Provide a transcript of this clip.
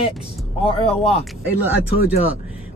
X-R-L-Y. Hey, look, I told y'all.